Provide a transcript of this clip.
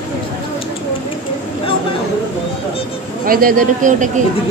ওই দেখ, ওটা কে, ওটা কে?